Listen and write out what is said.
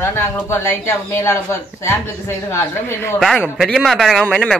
நாங்கள் இப்போ லைட்டாக மேலால இப்போ சாம்பிளுக்கு செய்து காட்டுறோம். இன்னும் பாருங்க பெரியம்மா பாருங்க, என்ன.